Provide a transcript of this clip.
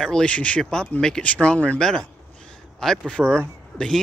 Relationship up and make it stronger and better. I prefer the